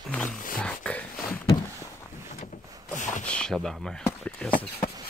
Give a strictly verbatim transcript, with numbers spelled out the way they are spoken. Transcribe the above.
Tak. Siadamy. Jezu.